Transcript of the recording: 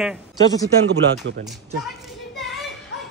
चल तू सिब्तैन को बुला के पहले चल।